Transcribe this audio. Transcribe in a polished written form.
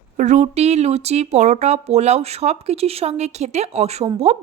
রুটি, লুচি, পরোটা, পোলাও সব কিছুর সঙ্গে খেতে অসম্ভব।